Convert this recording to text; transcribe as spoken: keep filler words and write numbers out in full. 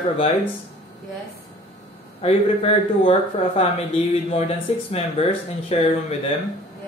Provides? Yes. Are you prepared to work for a family with more than six members and share room with them?